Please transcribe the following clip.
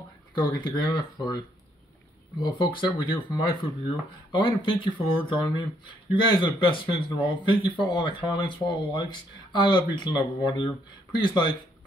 To go get the Grandma McFlurry. Well, folks, that will do it for my food review. I want to thank you for joining me. You guys are the best fans in the world. Thank you for all the comments, for all the likes. I love each and every one of you. Please like,